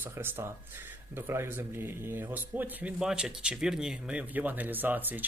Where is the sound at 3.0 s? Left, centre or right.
Centre; by 5.2 s right.